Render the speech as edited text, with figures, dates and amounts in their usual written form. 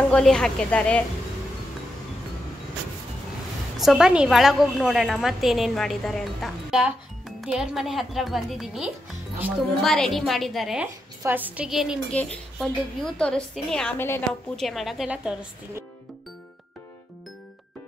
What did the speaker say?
ರಂಗೋಲಿ ಹಾಕಿದ್ದಾರೆ. ಸೊ ಬನ್ನಿ ಒಳಗೋಗಿ ನೋಡೋಣ ಮತ್ತೇನೇನು ಮಾಡಿದ್ದಾರೆ ಅಂತ. ದೇವ್ರ ಮನೆ ಹತ್ರ ಬಂದಿದ್ದೀನಿ, ತುಂಬ ರೆಡಿ ಮಾಡಿದ್ದಾರೆ. ಫಸ್ಟಿಗೆ ನಿಮಗೆ ಒಂದು ವ್ಯೂ ತೋರಿಸ್ತೀನಿ, ಆಮೇಲೆ ನಾವು ಪೂಜೆ ಮಾಡೋದೆಲ್ಲ ತೋರಿಸ್ತೀನಿ.